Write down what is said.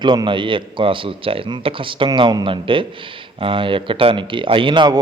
ఉన్నాయి ఎక్కువ. అసలు ఎంత కష్టంగా ఉందంటే ఎక్కటానికి. అయినా.